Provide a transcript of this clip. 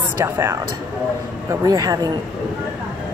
Stuff out. But we are having